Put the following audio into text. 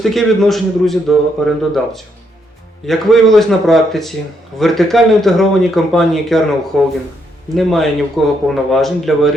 Таке відношення, друзі, до орендодавців. Як виявилось на практиці, в вертикально інтегрованій компанії Kernel Holding немає ні в кого повноважень для вирішення.